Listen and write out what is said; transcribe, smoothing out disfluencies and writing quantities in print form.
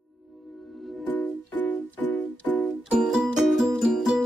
(no speech)